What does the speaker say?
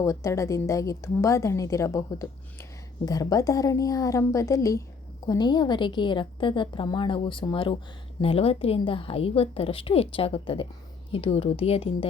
ಒತ್ತಡದಿಂದಾಗಿ ತುಂಬ ದಣಿದಿರಬಹುದು. ಗರ್ಭಧಾರಣೆಯ ಆರಂಭದಲ್ಲಿ ಕೊನೆಯವರೆಗೆ ರಕ್ತದ ಪ್ರಮಾಣವು ಸುಮಾರು 40ರಿಂದ 50ರಷ್ಟು ಹೆಚ್ಚಾಗುತ್ತದೆ. ಇದು ಹೃದಯದಿಂದ.